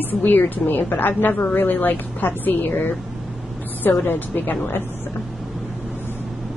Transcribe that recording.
Weird to me, but I've never really liked Pepsi or soda to begin with, so.